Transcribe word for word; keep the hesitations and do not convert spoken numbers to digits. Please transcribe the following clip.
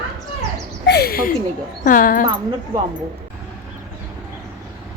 हो की नाही ग? हा. Not bamboo.